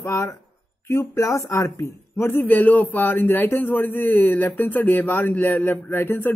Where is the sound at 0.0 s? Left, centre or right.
Left.